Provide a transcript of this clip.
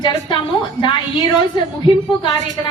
జరుపుతాము. ఈ రోజు ముగింపు కార్యక్రమం.